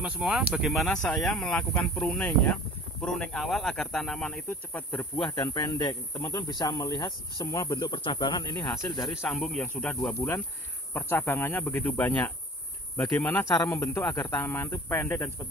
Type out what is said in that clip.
Semua, bagaimana saya melakukan pruning ya. Pruning awal agar tanaman itu cepat berbuah dan pendek. Teman-teman bisa melihat semua bentuk percabangan ini hasil dari sambung yang sudah 2 bulan, percabangannya begitu banyak. Bagaimana cara membentuk agar tanaman itu pendek dan cepat